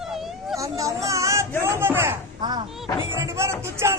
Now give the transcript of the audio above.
அந்த அம்மா திரௌபதி. நீங்க ரெண்டு பேரும் துச்சான.